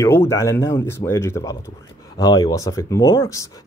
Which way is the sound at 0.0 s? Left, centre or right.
Centre.